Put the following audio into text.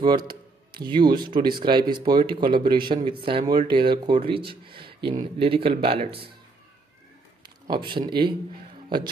Wordsworth used to describe his poetic collaboration with Samuel Taylor Coleridge in Lyrical Ballads? Option A, a